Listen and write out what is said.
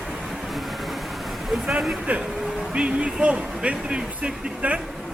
Özellikle 1110 metre yükseklikten.